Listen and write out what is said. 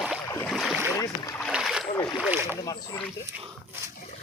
মাছ ছিল ভিতরে।